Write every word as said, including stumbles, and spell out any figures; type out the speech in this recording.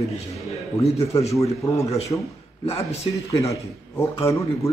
Au lieu de faire jouer les prolongations، لعب série penaltys. هو القانون يقول.